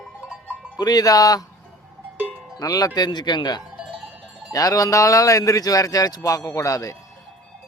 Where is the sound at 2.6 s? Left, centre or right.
Left.